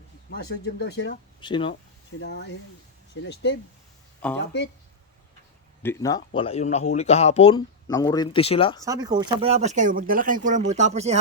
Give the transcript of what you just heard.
Masudyom daw sila. Sino? Sila Steve, Ah, Japit. Di na, wala yung nahuli kahapon. Nangurinti sila. Sabi ko, sa Bayabas kayo, magdala kayong kulambo, tapos.